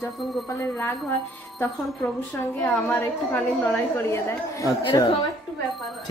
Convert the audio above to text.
যখন গোপালের রাগ হয় তখন প্রভুর সঙ্গে আমার একটুখানি লড়াই করিয়ে দেয়, এরকম একটু ব্যাপার।